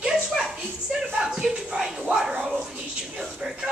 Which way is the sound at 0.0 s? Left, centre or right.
Centre.